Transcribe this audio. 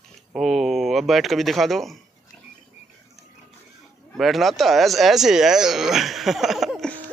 ओ अब बैठ के भी दिखा दो। बैठना आता है ऐसे।